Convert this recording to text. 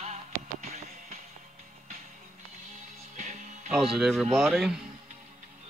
How's it, everybody?